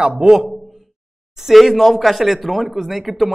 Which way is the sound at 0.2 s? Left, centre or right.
Centre.